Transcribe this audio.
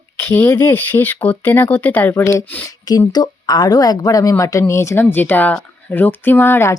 খেয়ে দিয়ে শেষ করতে না করতে তারপরে কিন্তু আরও একবার আমি মাটন নিয়েছিলাম, যেটা রক্তিমার আর।